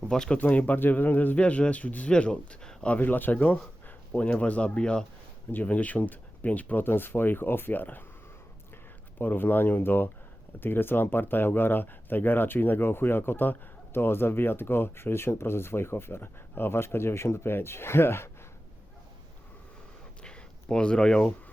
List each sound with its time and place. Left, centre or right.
0.1 s speech: centre
0.3 s speech: left
3.0 s speech: left; by 5.0 s centre
5.5 s speech: left
9.1 s speech: left
20.2 s a sound: centre